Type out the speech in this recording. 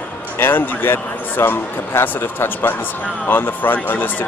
And you get some capacitive touch buttons on the front on this.